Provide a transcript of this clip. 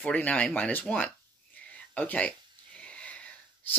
49 minus 1. Okay.